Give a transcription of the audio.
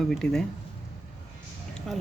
ಬಿಟ್ಟಿದೆ.